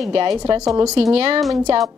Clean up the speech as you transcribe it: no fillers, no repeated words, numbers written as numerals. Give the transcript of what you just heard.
Guys, resolusinya mencapai